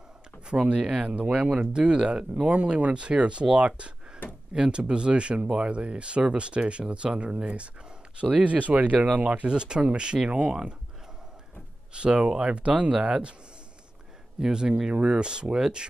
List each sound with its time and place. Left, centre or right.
0.5 s speech: right
11.9 s speech: centre
14.4 s speech: centre